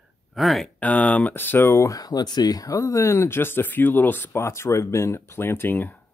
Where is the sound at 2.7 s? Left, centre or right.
Left.